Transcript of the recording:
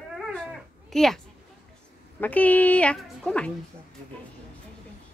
Kia. Makia, kom maar.